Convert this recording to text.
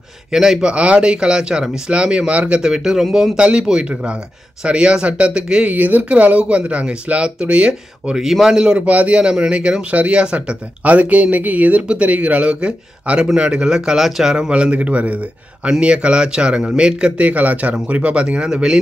ஏன்னா இப்போ ஆடை கலாச்சாரம் இஸ்லாமிய மார்க்கத்தை விட்டு ரொம்பவும் தள்ளி போயிட்டு இருக்கிறாங்க. சரியா சட்டத்துக்கு எதிர்க்கிற அளவுக்கு வந்துட்டாங்க. இஸ்லாத்துடைய ஒரு ஈமானில் ஒரு பாதியாக நம்ம நினைக்கிறோம் சரியா சட்டத்தை, அதுக்கே இன்னைக்கு எதிர்ப்பு தெரிவிக்கிற அளவுக்கு அரபு நாடுகளில் கலாச்சாரம் வளர்ந்துக்கிட்டு வருது. அந்நிய கலாச்சாரங்கள், மேற்கத்திய கலாச்சாரம், குறிப்பாக பார்த்தீங்கன்னா இந்த வெளி